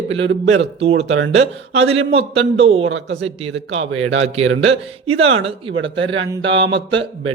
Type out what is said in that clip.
ഒരു ബെർത്ത് കൊടുത്തിട്ടുണ്ട്. അതിൽ മൊത്തം ഡോറൊക്കെ സെറ്റ് ചെയ്ത് കവേഡാക്കിയിട്ടുണ്ട്. ഇതാണ് ഇവിടുത്തെ രണ്ടാമത്തെ.